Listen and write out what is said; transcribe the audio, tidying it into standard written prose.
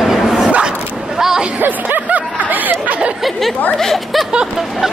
Oh,